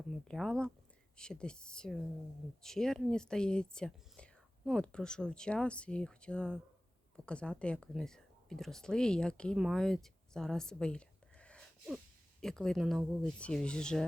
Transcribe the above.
Замовляла ще десь в червні, здається. Ну, от пройшов час і хотіла показати, як вони підросли і який мають зараз вигляд. Ну, як видно, на вулиці вже.